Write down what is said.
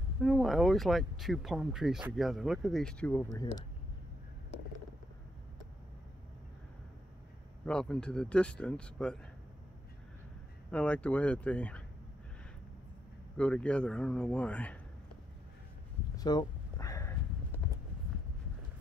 You know, I always like two palm trees together. Look at these two over here. They're off into the distance, but I like the way that they go together. I don't know why. So